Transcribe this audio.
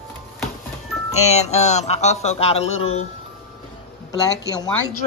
And I also got a little black and white dress.